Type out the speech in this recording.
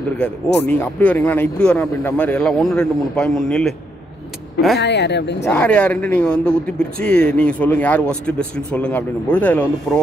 இருக்காது. ஓ, நீங்கள் அப்படி வரீங்களா, நான் இப்படி வரேன் அப்படின்ற மாதிரி எல்லாம் 1 2 3 13 நில்லு, யார் யார் அப்படின்னு யார் யாருன்ட்டு நீங்கள் வந்து குத்தி பிரித்து நீங்கள் சொல்லுங்கள், யார் ஒஸ்ட்டு பெஸ்ட்டுன்னு சொல்லுங்கள் அப்படின்னும் பொழுது அதில் வந்து ப்ரோ.